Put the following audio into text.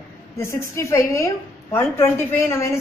இந்த 65ஐயும் 125 நம்ம என்ன